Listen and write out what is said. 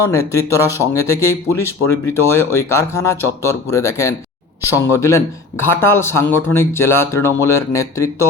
নেতৃত্বরা সঙ্গে থেকেই পুলিশ পরিবৃত হয়ে ওই কারখানা চত্বর ঘুরে দেখেন। সঙ্গ দিলেন ঘাটাল সাংগঠনিক জেলা তৃণমূলের নেতৃত্ব।